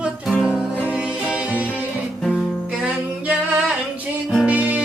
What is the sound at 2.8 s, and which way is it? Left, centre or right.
Music, centre.